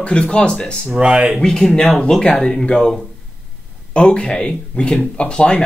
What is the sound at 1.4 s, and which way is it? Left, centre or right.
Speech, centre.